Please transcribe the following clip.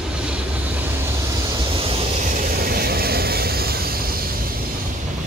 (no speech)